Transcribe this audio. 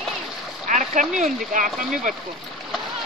ఆడ కమ్మి ఉంది, ఆ కమ్మి పట్టుకో.